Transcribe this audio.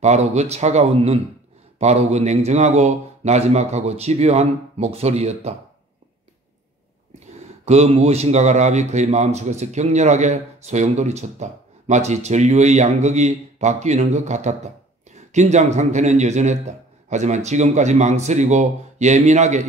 바로 그 차가운 눈, 바로 그 냉정하고 나지막하고 집요한 목소리였다. 그 무엇인가가 라비크의 마음속에서 격렬하게 소용돌이쳤다. 마치 전류의 양극이 바뀌는 것 같았다. 긴장 상태는 여전했다. 하지만 지금까지 망설이고 예민하게